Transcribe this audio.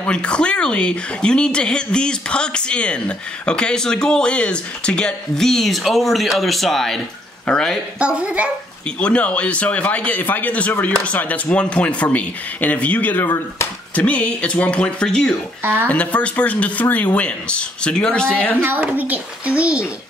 When clearly you need to hit these pucks in. Okay, so the goal is to get these over to the other side. All right? Both of them? Well, no, so if I get this over to your side, that's 1 point for me. And if you get it over to me, it's 1 point for you. And the first person to 3 wins. So do you understand? How do we get 3?